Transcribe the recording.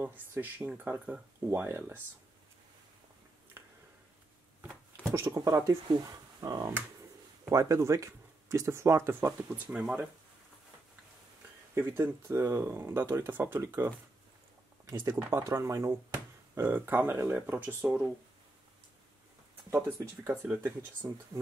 Se și încarcă wireless. Nu știu, comparativ cu iPad-ul vechi, este foarte, foarte puțin mai mare. Evident, datorită faptului că este cu 4 ani mai nou, camerele, procesorul, toate specificațiile tehnice sunt